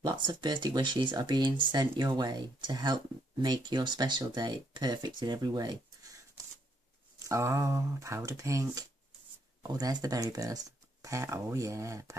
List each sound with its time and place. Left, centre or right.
0.0 s speech: right
7.2 s speech: right
9.6 s speech: right